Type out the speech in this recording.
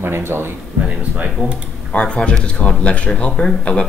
My name's Ollie. My name is Michael. Our project is called LectureHelper, a web